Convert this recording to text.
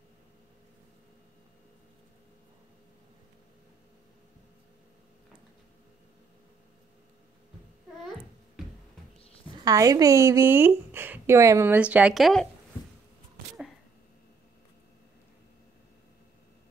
Hi, baby. You wearing Mama's jacket?